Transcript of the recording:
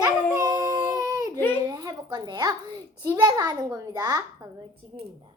까나페를 해볼 건데요. 집에서 하는 겁니다. 바로 집입니다.